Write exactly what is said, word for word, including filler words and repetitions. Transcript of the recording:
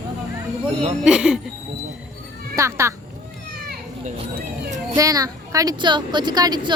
താ താ. ദേനാ, കടിച്ചോ കൊച്ചു, കടിച്ചോ.